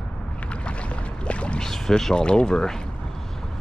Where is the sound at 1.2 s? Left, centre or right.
Left.